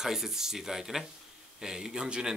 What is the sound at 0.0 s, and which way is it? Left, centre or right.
Speech, centre.